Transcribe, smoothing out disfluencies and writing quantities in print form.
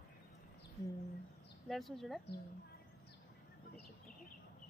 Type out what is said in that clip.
నడుస్తుంది చూడ.